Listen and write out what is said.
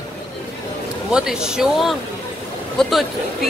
Вот еще. Вот тот.